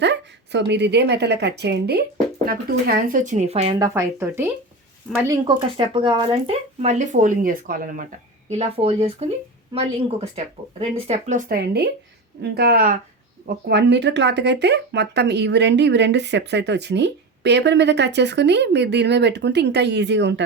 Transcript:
So మీరు ఇదే మెథడ్లో కట్ చేయండి. నాకు 2 హ్యాండ్స్ వచ్చినాయి 5.5 హైట్ తోటి. మళ్ళీ ఇంకొక స్టెప్ కావాలంటే మళ్ళీ ఫోల్డింగ్ చేసుకోవాలన్నమాట. ఇలా ఫోల్డ్ చేసుకుని మళ్ళీ ఇంకొక స్టెప్, 2 స్టెప్లు వస్తాయండి. ఇంకా ఒక 1 మీటర్ క్లాత్కి అయితే మొత్తం ఇవి రెండు స్టెప్స్ అయితే వచ్చినాయి. పేపర్ మీద కట్ చేసుకుని మీరు దీని మీద పెట్టుకుంటే ఇంకా ఈజీగా ఉంటుంది.